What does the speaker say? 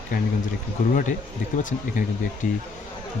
কেরানীগঞ্জের একটি গরুরহাটে। দেখতে পাচ্ছেন এখানে কিন্তু একটি।